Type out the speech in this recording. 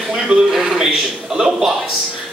Include a little information, a little box.